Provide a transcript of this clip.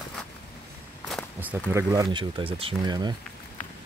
Ostatnio regularnie się tutaj zatrzymujemy.